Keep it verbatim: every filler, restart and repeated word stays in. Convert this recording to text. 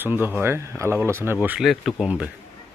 পছন্দ হয়, আলাপ আলোচনায় বসলে একটু কমবে।